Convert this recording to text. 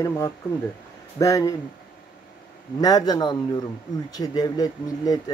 Benim hakkımdı. Ben nereden anlıyorum ülke, devlet, millet?